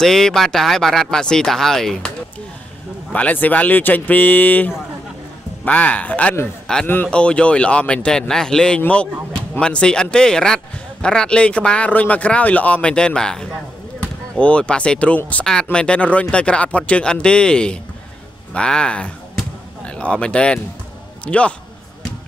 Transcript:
ស៊ីបាទទៅហើយ បាទរ៉ាត់បាទស៊ីទៅហើយ បាទលេសេវាលើកចេញពីបាទអិនអូយយល្អមែនទែនណា លេងមុខមិនស៊ីអិនទេ រ៉ាត់លេងក្បាលរុញមកក្រោយល្អមែនទែនបាទ អូយប៉ាសេទ្រូងស្អាតមែនទែន រុញទៅក្រៅអត់ផុតជើងអិនទេ បាទល្អមែនទែនយោ។